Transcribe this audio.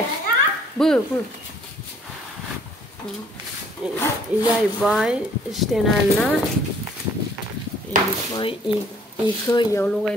बो बो। बे जाहैबाय स्टेन्ड आरोना। बेनिफ्राय इखौ इयाव लगाय।